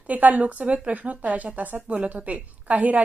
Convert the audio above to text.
ते काल लोकसभेत प्रश्नोत्तराच्या तासात बोलत होते. काही.